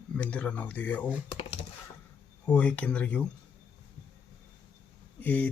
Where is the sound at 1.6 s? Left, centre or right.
Left.